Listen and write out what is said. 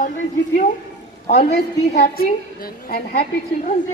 Always with you, always be happy and happy Children's Day.